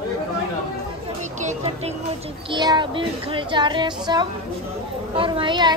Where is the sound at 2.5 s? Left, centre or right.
Centre.